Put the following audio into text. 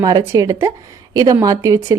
அரைச்சி எடுத்து இதை மாற்றி வச்சு.